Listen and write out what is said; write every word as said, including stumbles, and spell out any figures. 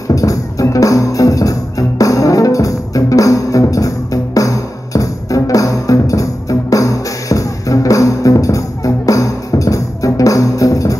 (no speech)